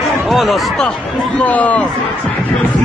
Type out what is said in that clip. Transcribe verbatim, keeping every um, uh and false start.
Oh, لا استغفر الله.